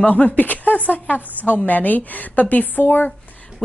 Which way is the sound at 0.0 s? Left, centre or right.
Left.